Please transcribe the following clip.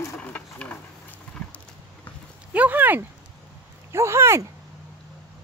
Johan! Johan!